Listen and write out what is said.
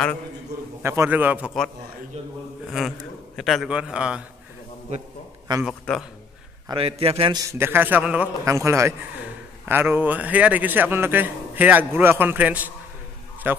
আৰু দ্বাপৰ যুগৰ ভকত, এটা যুগৰ ৰাম ভক্ত। আৰু এতিয়া ফ্ৰেণ্ডছ, দেখাই আছোঁ আপোনালোকক নামখোলা হয়। আৰু সেয়া দেখিছে আপোনালোকে, সেয়া গুৰু আসন ফ্ৰেণ্ডছ, চাওক।